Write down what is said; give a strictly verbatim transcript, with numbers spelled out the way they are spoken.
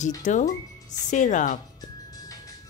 Syrup.